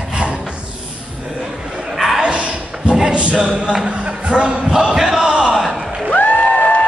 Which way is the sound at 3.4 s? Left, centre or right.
Centre.